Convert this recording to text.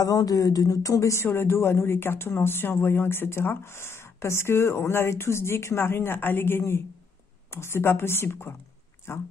Avant de nous tomber sur le dos, à nous les cartomanciens, voyants, etc. Parce qu'on avait tous dit que Marine allait gagner. Bon, c'est pas possible, quoi. Hein.